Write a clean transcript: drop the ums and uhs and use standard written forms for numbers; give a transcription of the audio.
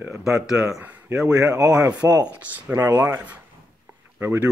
But yeah, we all have faults in our life. But we do.